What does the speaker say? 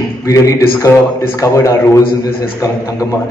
We really discovered our roles in this as Thangamma.